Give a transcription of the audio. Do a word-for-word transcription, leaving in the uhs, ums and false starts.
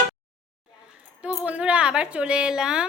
তো বন্ধুরা, আবার চলে এলাম।